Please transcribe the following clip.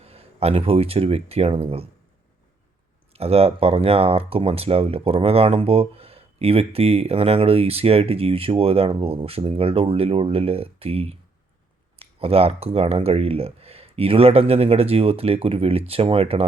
അനുഭവിച്ചൊരു വ്യക്തിയാണ് നിങ്ങൾ. അത് പറഞ്ഞാൽ ആർക്കും മനസ്സിലാവില്ല. പുറമെ കാണുമ്പോൾ ഈ വ്യക്തി അങ്ങനെ അങ്ങോട്ട് ഈസി ആയിട്ട് ജീവിച്ചു പോയതാണെന്ന് തോന്നും. പക്ഷെ നിങ്ങളുടെ ഉള്ളിലുള്ളിലെ തീ അത് ആർക്കും കാണാൻ കഴിയില്ല. ഇരുളടഞ്ഞ നിങ്ങളുടെ ജീവിതത്തിലേക്കൊരു വെളിച്ചമായിട്ടാണ്.